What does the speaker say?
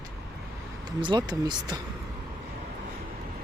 Там злато місто.